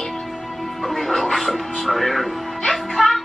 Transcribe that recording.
I mean, I'm so tired. Just come.